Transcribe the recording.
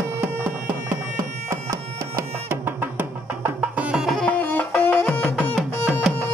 (no speech)